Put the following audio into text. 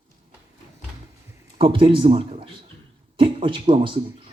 Kapitalizm arkadaşlar. Tek açıklaması budur.